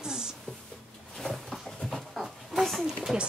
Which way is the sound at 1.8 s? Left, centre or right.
Centre.